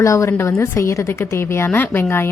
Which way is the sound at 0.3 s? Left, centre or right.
Left.